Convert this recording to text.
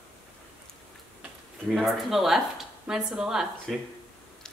Give me a hug. To the left. Mine's to the left. See?